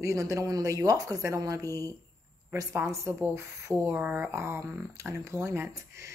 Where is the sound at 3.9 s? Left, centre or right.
Centre.